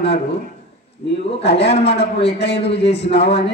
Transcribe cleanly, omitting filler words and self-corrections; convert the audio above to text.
అన్నాడు, నీవు కళ్యాణ మండపం ఎక్కడ ఎందుకు చేసినావు అని.